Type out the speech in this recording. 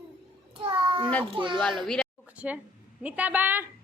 નથી બોલવું. હાલો, વિરાટ છે. નીતાબા.